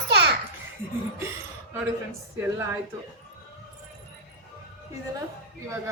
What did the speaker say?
ನೋಡಿ ಫ್ರೆಂಡ್ಸ್, ಎಲ್ಲ ಆಯಿತು. ಇದನ್ನು ಇವಾಗ.